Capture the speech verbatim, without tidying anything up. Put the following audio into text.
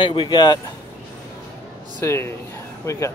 We got, let's see, we got